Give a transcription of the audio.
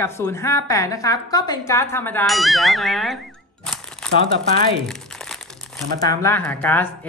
กับ 058 นะครับ ก็เป็นการ์ดธรรมดาอีกแล้วนะ ซองต่อไป เรามาตามล่าหาการ์ด